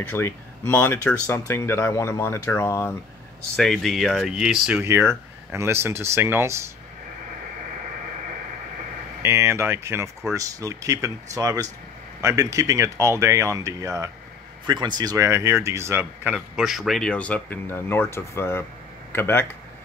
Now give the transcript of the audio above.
Actually monitor something that I want to monitor on, say the Yaesu here, and listen to signals. And I can, of course, keep it. So I've been keeping it all day on the frequencies where I hear these kind of bush radios up in the north of Quebec.